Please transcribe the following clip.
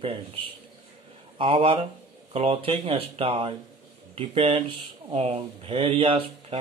Depends. Our clothing style depends on various.